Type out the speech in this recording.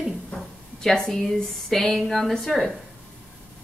Jesse's staying on this earth.